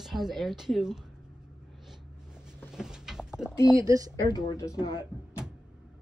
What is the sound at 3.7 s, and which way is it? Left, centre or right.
Speech, centre.